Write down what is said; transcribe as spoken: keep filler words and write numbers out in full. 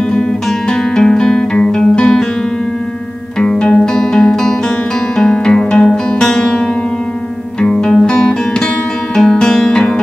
(no speech)